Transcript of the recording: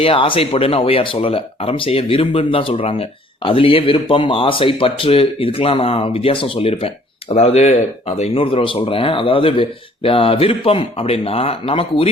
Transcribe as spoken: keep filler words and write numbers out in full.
ஆசைப்படுன்னு ஔவையார் சொல்லல, அறம் செய்ய விரும்புன்னு தான் சொல்றாங்க. அதுலயே விருப்பம், ஆசை, பற்று, இதுக்கெல்லாம் நான் வித்தியாசம் சொல்லியிருப்பேன். அதாவது அதை இன்னொரு தடவை சொல்றேன். அதாவது வி- அஹ் விருப்பம் அப்படின்னா நமக்கு உரிமை.